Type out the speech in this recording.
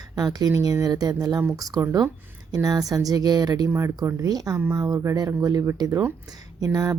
Cleaning ಏನಿರುತ್ತೆ ಅದನ್ನೆಲ್ಲ ಮುಗಿಸ್ಕೊಂಡು ಇನ್ನು ಸಂಜೆಗೆ ರೆಡಿ ಮಾಡ್ಕೊಂಡ್ವಿ. ಅಮ್ಮ ಹೊರಗಡೆ ರಂಗೋಲಿ ಬಿಟ್ಟಿದ್ರು. ಇನ್ನು.